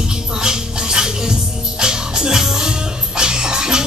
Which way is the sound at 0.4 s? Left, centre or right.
Right.